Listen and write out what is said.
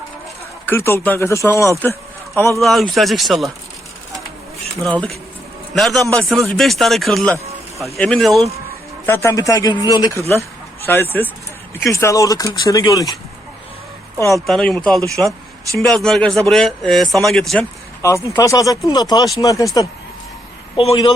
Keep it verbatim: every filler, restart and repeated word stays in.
kırk tavuktan arkadaşlar şu an on altı. Ama daha yükselecek inşallah. Şunları aldık. Nereden baksanız bir beş tane kırdılar. Bak emin olun. Zaten bir tane gözümüzün önünde kırdılar. Şahitsiniz. iki üç tane orada kırık şeyini gördük. on altı tane yumurta aldık şu an. Şimdi birazdan arkadaşlar buraya e, saman getireceğim. Aslında talaş alacaktım da talaş şimdi arkadaşlar. Oma gidelim.